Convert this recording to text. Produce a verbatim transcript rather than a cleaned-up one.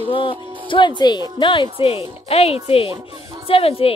Twenty, nineteen, eighteen, seventeen.